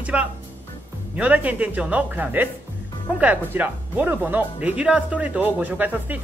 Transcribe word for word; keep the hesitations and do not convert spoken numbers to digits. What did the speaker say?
にちは、明大店店長のクラウンです。今回はこちらボルボのレギュラーストレートをご紹介させていた